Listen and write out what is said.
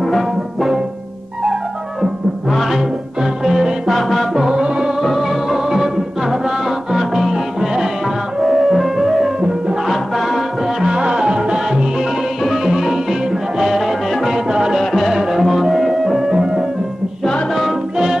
העץ אשר תחפוץ אהבה אחישנה, עתה ועלייך ארד כטל חרמון. שלום.